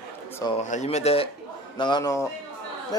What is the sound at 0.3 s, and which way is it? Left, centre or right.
A man's voice, centre.